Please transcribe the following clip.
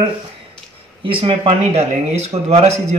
इसमें पानी डालेंगे, इसको दोबारा से।